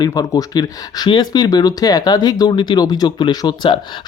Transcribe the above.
নির্ভর গোষ্ঠীর সিএসপির বিরুদ্ধে একাধিক দুর্নীতির অভিযোগ তুলে সোচ্চার।